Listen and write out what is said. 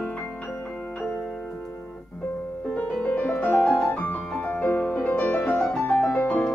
(no speech)